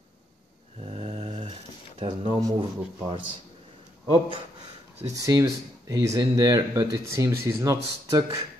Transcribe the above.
It has no movable parts. Up, it seems he's in there, but it seems he's not stuck.